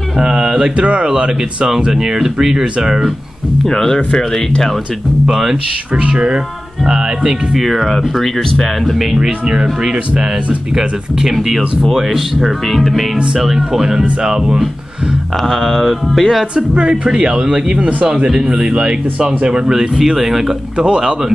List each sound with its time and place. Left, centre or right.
0.2 s speech: right
0.8 s speech: right
1.7 s speech: centre
3.6 s speech: centre
5.3 s speech: centre
6.0 s speech: right
7.5 s speech: centre
11.8 s speech: centre
13.4 s speech: centre
15.4 s speech: centre
16.5 s speech: right
19.7 s speech: centre
20.7 s speech: right